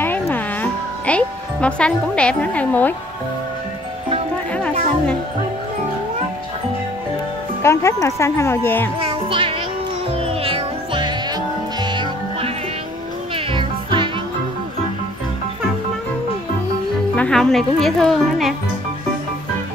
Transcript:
Mà ấy, màu xanh cũng đẹp nữa nè muội. Có áo màu xanh nè. Con thích màu xanh hay màu vàng? Màu xanh, màu xanh, màu xanh, màu xanh. Màu hồng này cũng dễ thương nữa nè.